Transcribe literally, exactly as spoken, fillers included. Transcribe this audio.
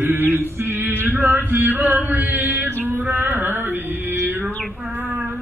Ekitiinwa kibe omu iguru ahari Ruhanga.